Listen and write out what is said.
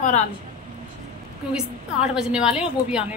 और आलू, क्योंकि 8 बजने वाले हैं और वो भी आने।